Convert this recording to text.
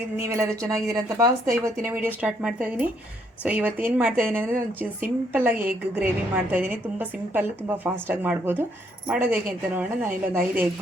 ನೀವೆಲ್ಲರೂ ಚೆನ್ನಾಗಿದ್ದೀರ ಅಂತ ಭಾವಿಸ್ತಾ ಇವತ್ತಿನ ವೀಡಿಯೋ ಸ್ಟಾರ್ಟ್ ಮಾಡ್ತಾಯಿದ್ದೀನಿ. ಸೊ ಇವತ್ತೇನು ಮಾಡ್ತಾಯಿದ್ದೀನಿ ಅಂದರೆ, ಒಂದು ಸಿಂಪಲ್ಲಾಗಿ ಎಗ್ ಗ್ರೇವಿ ಮಾಡ್ತಾಯಿದ್ದೀನಿ. ತುಂಬ ಸಿಂಪಲ್, ತುಂಬ ಫಾಸ್ಟಾಗಿ ಮಾಡ್ಬೋದು. ಮಾಡೋದು ಹೇಗೆ ಅಂತ ನೋಡೋಣ. ನಾನು ಇಲ್ಲೊಂದು 5 ಎಗ್.